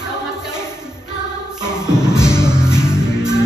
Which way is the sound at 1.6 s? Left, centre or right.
Centre.